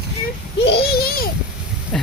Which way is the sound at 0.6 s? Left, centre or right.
Left.